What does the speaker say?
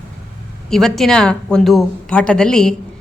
ಇವತ್ತಿನ ಒಂದು ಪಾಠದಲ್ಲಿ.